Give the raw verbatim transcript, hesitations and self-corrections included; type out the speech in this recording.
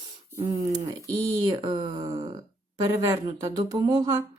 М, І е, перевернута допомога.